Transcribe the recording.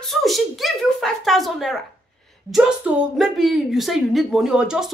Two, she give you 5,000 naira just to, maybe you say you need money or just to